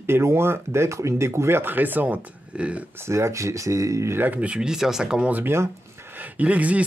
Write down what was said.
Est loin d'être une découverte récente. C'est là que je me suis dit, ça commence bien. Il existe.